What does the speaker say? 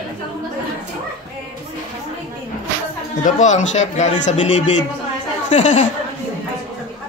Ito po ang chef galing sa Bilibid.